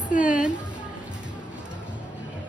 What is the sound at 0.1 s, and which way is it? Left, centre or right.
Music, left.